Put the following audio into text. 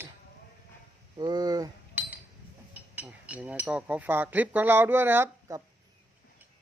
เออ อ่ะยังไงก็ขอฝากคลิปของเราด้วยนะครับ กับ